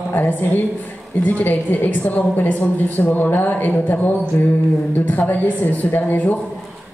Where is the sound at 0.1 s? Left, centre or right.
Left.